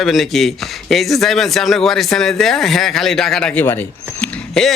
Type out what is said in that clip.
নাকি? এই যে যাইবেন সে আপনাকে বাড়ির স্থানে দিয়ে, হ্যাঁ খালি ডাকাডাকি বাড়ি।